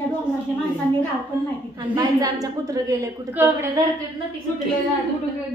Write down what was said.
डोंगराच्या माणसांनी राव पण नाही तिथे. आणि बाईचं आमच्या कुत्रं गेले कुठं. कोंबड्या धरतात ना ती कुत्रे.